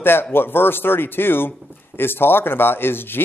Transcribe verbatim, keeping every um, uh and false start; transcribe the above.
That what verse thirty-two is talking about is Jesus.